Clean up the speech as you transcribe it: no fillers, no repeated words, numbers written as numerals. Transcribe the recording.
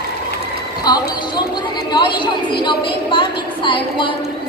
Thọ người số của thằng đó ít hơn gì đâu bé ba mình xài qua.